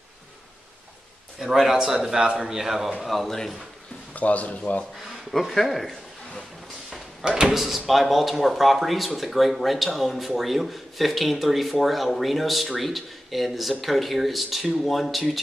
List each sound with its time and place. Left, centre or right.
1.4 s speech: centre
4.1 s speech: left
5.3 s speech: centre
7.2 s speech: centre
7.5 s speech: centre